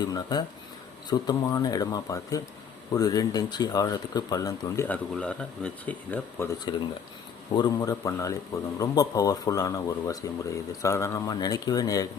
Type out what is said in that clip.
சுத்தமான இடமா பார்த்து ஒரு 2 இன்ச்சு ஆழத்துக்கு பள்ளம் தோண்டி அதுக்குள்ளார வச்சு இதை புதைச்சிருங்க. ஒரு முறை பண்ணாலே போதும். ரொம்ப பவர்ஃபுல்லான ஒரு வசிய முறை இது. சாதாரணமாக நினைக்கவே.